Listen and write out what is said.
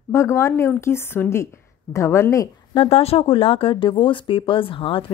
भगवान ने उनकी सुन ली। धवल ने नताशा को लाकर डिवोर्स पेपर्स हाथ में।